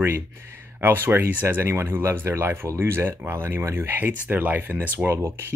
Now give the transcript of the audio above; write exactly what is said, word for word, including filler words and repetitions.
Elsewhere he says, anyone who loves their life will lose it, while anyone who hates their life in this world will keep.